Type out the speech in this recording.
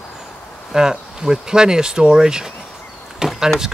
with plenty of storage, and it's